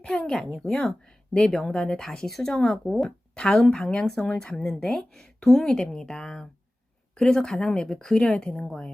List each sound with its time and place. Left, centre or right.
0.0 s speech: centre